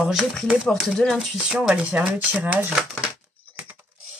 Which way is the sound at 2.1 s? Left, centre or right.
Right.